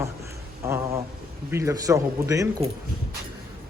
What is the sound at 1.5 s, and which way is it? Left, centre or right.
Speech, centre.